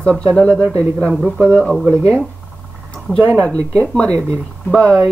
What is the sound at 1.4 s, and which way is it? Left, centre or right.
Speech, centre.